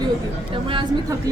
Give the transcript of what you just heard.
होती, त्यामुळे आज मी थकली.